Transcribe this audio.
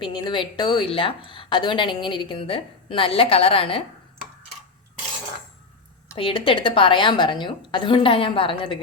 പിന്നെ ഇന്ന് വെട്ടവും ഇല്ല, അതുകൊണ്ടാണ് ഇങ്ങനെ ഇരിക്കുന്നത്. നല്ല കളറാണ്. അപ്പോൾ എടുത്തെടുത്ത് പറയാൻ പറഞ്ഞു, അതുകൊണ്ടാണ് ഞാൻ പറഞ്ഞത്.